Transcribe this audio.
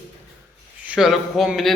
Şöyle kombinin.